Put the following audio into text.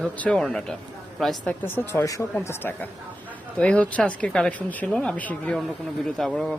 হচ্ছে ওড়নাটা, প্রাইস থাকতেছে 650 টাকা। তো এই হচ্ছে আজকের কালেকশন ছিল। আমি শীঘ্রই অন্য কোনো ভিডিওতে আবারও।